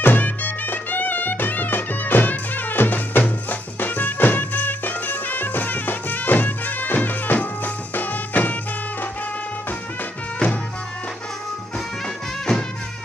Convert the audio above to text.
(no speech)